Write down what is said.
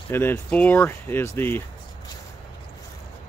And then 4 is the